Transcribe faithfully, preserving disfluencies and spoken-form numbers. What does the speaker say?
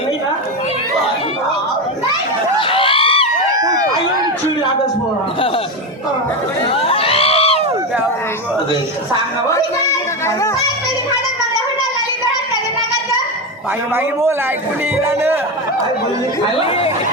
नाही ना? काय एवढी चीड लागस बुवा. सांगा बरं. बागी बागी बोल, ऐकून येईल ना. काय बोलली? काय?